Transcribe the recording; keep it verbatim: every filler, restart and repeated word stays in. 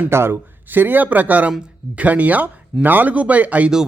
అంటారు. షరియా ప్రకారం ఘనియా నాలుగు బై ఐదు.